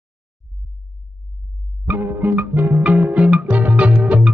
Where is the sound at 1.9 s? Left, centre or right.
Right.